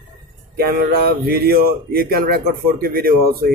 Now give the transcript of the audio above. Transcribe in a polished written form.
Camera, video, you can record 4K video also.